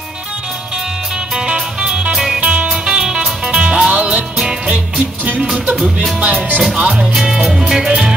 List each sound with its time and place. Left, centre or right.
1.3 s music: centre
2.1 s music: centre
2.4 s music: right
2.7 s music: centre
6.2 s music: right
7.4 s music: centre
7.8 s music: centre